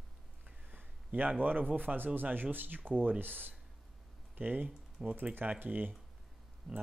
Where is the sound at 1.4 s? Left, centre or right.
Right.